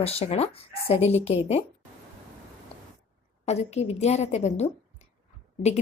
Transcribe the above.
ವರ್ಷಗಳ ಸಡಿಲಿಕೆ ಇದೆ. ಅದಕ್ಕೆ ವಿದ್ಯಾರ್ಹತೆ ಬಂದು ಡಿಗ್ರಿ.